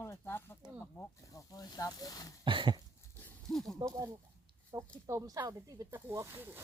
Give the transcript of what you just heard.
ทรศัพท์มาเก็บบักบกออกโทรศัพท์ ตกอันตกขี้ตมเศร้าเดี๋ยวที่เป็นตะหัวกิ้ง